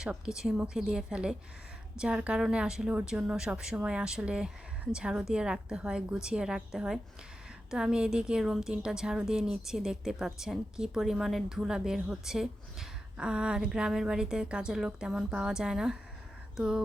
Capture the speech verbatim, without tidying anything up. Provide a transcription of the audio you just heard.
সব কিছুই মুখে দিয়ে ফেলে, যার কারণে আসলে ওর জন্য সবসময় আসলে ঝাড়ু দিয়ে রাখতে হয়, গুছিয়ে রাখতে হয়। তো আমি এদিকে রুম তিনটা ঝাড়ু দিয়ে নিচ্ছি, দেখতে পাচ্ছেন কি পরিমাণের ধুলা বের হচ্ছে। আর গ্রামের বাড়িতে কাজের লোক তেমন পাওয়া যায় না, তো।